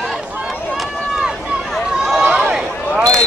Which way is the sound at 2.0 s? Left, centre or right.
Centre.